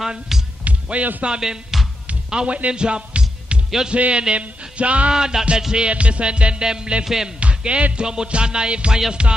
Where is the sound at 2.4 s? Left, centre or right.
Right.